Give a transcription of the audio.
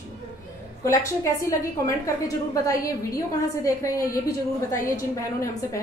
Collection कैसी लगी comment करके जरूर बताइए। वीडियो कहाँ से देख रहे हैं ये भी जरूर बताइए। जिन बहनों ने हमसे पहले